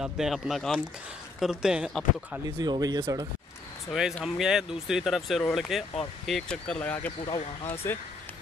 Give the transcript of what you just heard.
जाते हैं, अपना काम करते हैं। अब तो खाली सी हो गई है सड़क। सो गाइस हम गए दूसरी तरफ से रोड के और एक चक्कर लगा के पूरा वहाँ से।